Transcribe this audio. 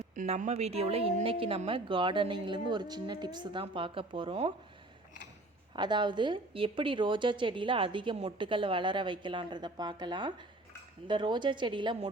நம்ம வீடியோவில் இன்றைக்கி நம்ம கார்டனிங்லேருந்து ஒரு சின்ன டிப்ஸு தான் பார்க்க போகிறோம். அதாவது எப்படி ரோஜா செடியில் அதிக மொட்டுக்கள் வளர வைக்கலான்றதை பார்க்கலாம். இந்த ரோஜா செடியில்